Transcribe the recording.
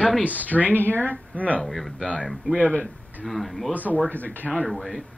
Have any string here? No, we have a dime. We have a dime. Well, this will work as a counterweight.